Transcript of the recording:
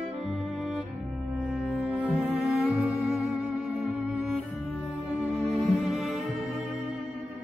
(no speech)